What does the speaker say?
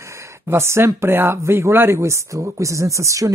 Va sempre a veicolare queste sensazioni.